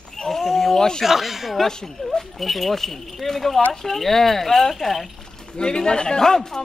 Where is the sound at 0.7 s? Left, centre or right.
Left.